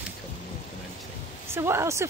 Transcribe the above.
Become more than anything. So what else have